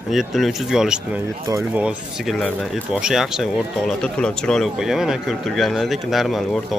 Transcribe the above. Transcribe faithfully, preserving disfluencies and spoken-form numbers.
Yetti million uch yuzga olishdi mana yetti oylik bo'g'oz sigirlardan. Et boshi yaxshi, o'rta holatda, to'lab chiroyli bo'lib qolgan. Mana ko'rib turganlaridek normal o'rta.